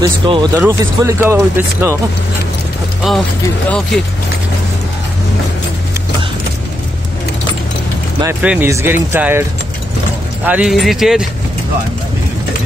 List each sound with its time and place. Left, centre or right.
0.0 s speech: centre
3.1 s speech: centre
8.2 s speech: centre
10.4 s speech: centre